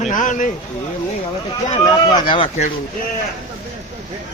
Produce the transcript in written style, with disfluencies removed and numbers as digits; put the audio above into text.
ના, નહીં, એમ નહીં. હવે તો ક્યાં નાખવા જવા ખેડૂત?